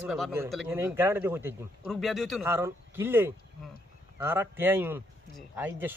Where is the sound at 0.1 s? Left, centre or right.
Centre.